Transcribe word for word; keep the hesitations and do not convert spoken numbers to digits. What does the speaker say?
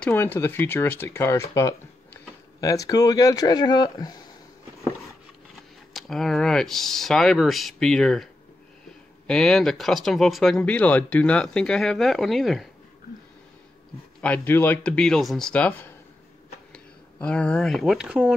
Too into the futuristic cars, but that's cool. We got a treasure hunt. All right, Cyber Speeder. And a custom Volkswagen Beetle. I do not think I have that one either. I do like the Beetles and stuff. All right, what cool one?